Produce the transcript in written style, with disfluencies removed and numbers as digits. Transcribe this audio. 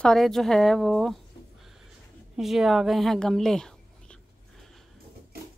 सारे जो है वो ये आ गए हैं गमले।